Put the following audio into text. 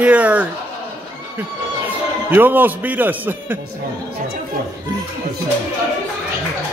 Here. You almost beat us. That's okay.